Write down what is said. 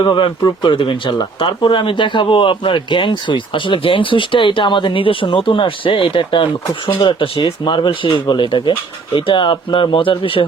ওইভাবে আমি প্রুভ করে দেবো ইনশাল্লাহ। তারপরে আমি দেখাবো আপনার গ্যাং সুইচ। আসলে গ্যাং সুইচটা এটা আমাদের নিজস্ব নতুন আসছে। এটা একটা খুব সুন্দর একটা series, marble series বলে এটাকে। এটা আপনার মজার বিষয়।